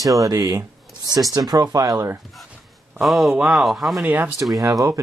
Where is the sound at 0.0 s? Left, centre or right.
Right.